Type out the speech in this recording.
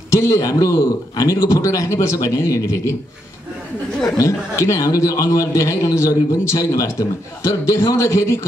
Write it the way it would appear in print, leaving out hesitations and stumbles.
त्यसले हामीहरूको फोटो राख्नैपर्छ भन्ने नि फेरि है, किन हाम्रो त्यो अनुहार देखाइरहनु जरुरी पनि छैन वास्तवमा, तर देखाउँदाखेरि।